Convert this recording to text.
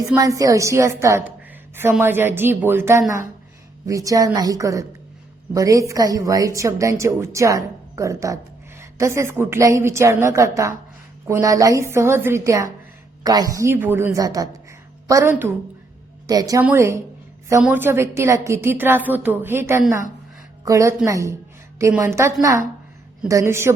माणसे अशी असतात समाजात जी बोलताना विचार नाही करत, बरेच काही वाईट शब्दांचे उच्चार करतात. तसेच कुठलाही विचार न करता कोणालाही सहजरित्या काहीही बोलून जातात, परंतु त्याच्यामुळे समोरच्या व्यक्तीला किती त्रास होतो हे त्यांना कळत नाही. ते म्हणतात ना, धनुष्य.